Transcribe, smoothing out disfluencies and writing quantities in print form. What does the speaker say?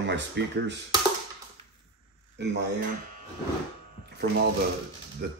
My speakers in my amp from all the